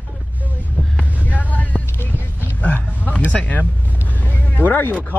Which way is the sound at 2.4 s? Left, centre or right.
Left.